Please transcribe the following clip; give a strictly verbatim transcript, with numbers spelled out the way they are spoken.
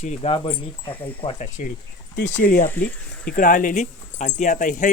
शेळी गाभणी काही कोटा शेळी, ती शेळी आपली इकडं आलेली आणि ती आता ह्या.